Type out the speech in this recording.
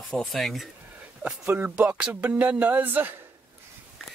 Full thing. A full box of bananas.